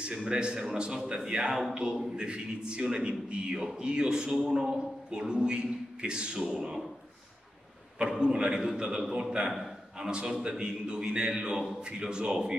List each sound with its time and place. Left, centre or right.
0.0 s a man's voice: right
4.3 s a man's voice: centre
4.6 s a man's voice: centre
8.2 s a man's voice: right
9.5 s a sound: centre
9.9 s a man's voice: centre
11.5 s speech: centre
11.8 s a man's voice: right